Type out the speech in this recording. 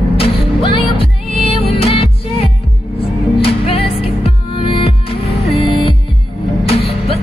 While you're playing with matches, rescue from an island. But